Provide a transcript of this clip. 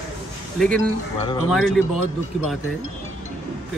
लेकिन हमारे लिए बहुत दुख की बात है।